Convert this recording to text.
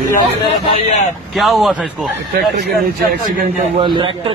क्या हुआ था इसको? ट्रैक्टर के नीचे एक्सीडेंट हुआ। ट्रैक्टर।